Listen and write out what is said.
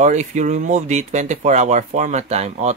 Or if you remove the 24-hour format time,